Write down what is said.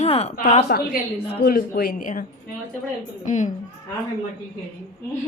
పాప స్కూల్కి పోయింది. మేము వచ్చేప్పుడు వెళ్తుంది.